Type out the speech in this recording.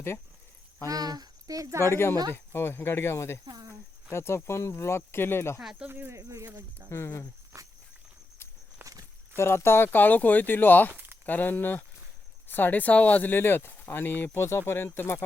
ते आणि ते जाळून ना? गडग्यामध्ये, होय, गडग्यामध्ये. त्याचा पण ब्लॉग केलेला. हा, तो मी व्हिडिओ बघितला. तर आता काळोख होईत इलो हा, कारण 6:30 वाजलेले आहेत आणि पोचापर्यंत माका.